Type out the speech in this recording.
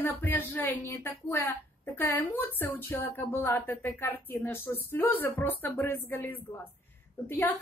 Напряжение, такая эмоция у человека была от этой картины, что слезы просто брызгали из глаз. Вот я.